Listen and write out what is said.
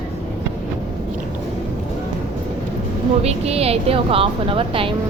మూవీకి అయితే ఒక half an hour time.